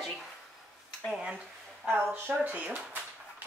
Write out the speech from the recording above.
And I will show it to you.